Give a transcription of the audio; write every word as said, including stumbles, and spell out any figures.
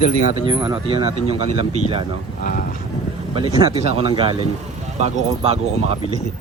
Tingnan natin yung ano, tingnan natin yung kanilang pila, no. Ah, balikan natin sa ako nang galing bago ko bago ako makabili.